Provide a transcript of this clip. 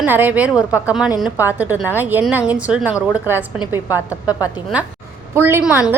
நிறைய பேர் ஒரு பக்கமாக நின்று பார்த்துட்டு இருந்தாங்க. என்னங்கன்னு சொல்லி நாங்கள் ரோடு கிராஸ் பண்ணி போய் பார்த்தப்ப பார்த்தீங்கன்னா புள்ளிமான்கள்.